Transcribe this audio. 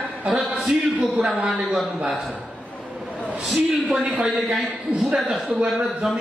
र चिलको कुरा उहाँले गर्नुभएको छ। चिल पनि कहिलेकाहीँ कुखुरा जस्तो गरेर जमिन।